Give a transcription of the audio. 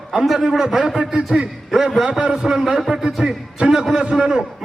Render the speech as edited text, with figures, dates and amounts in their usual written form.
అందరినీ కూడా భయపెట్టించి, ఏ వ్యాపారస్తులను భయపెట్టించి, చిన్న కులస్తులను.